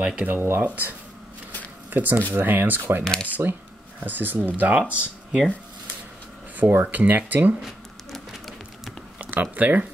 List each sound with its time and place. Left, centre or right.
0.0 s speech: centre
0.3 s speech: right
0.6 s speech: right
3.0 s speech: centre
3.3 s speech: right
6.5 s speech: right
8.1 s a sound: centre
9.2 s speech: right